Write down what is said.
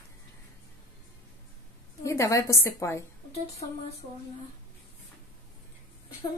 И давай посыпай. Вот это самое сложное.